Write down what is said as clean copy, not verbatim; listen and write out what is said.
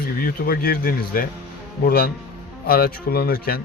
Gibi YouTube'a girdiğinizde buradan araç kullanırken.